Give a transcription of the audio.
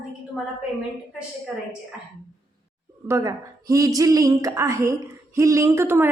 की तुम्हाला पेमेंट कसे करायचे आहे. बघा, ही जी लिंक आहे, ही लिंक तुम्हाला.